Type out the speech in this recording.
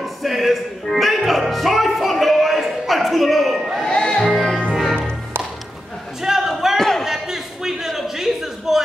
Says, make a joyful noise unto the Lord. Tell the world that this sweet little Jesus boy.